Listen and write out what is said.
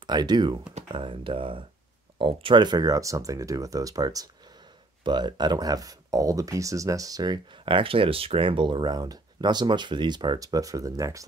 I do, and I'll try to figure out something to do with those parts, but I don't have all the pieces necessary. I actually had to scramble around, not so much for these parts, but for the next